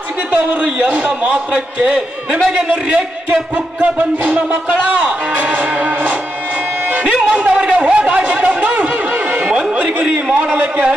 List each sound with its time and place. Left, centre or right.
0.4 s a man's voice: right
5.6 s music: right
7.1 s a sound: right
9.3 s chatter: right
10.3 s a man's voice: right